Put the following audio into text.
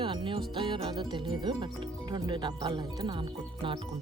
అన్నీ వస్తాయో రాదో తెలియదు, బట్ రెండు డబ్బాల్లో అయితే నాటుకుంటున్నాను.